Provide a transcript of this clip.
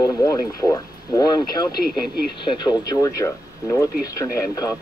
Warning for Warren County in east central Georgia, northeastern Hancock.